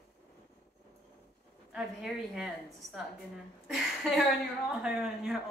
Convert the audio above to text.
I have hairy hands. It's not gonna. Hair on your arm. Hair on your